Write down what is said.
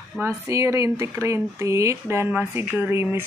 Masih rintik-rintik dan masih gerimis.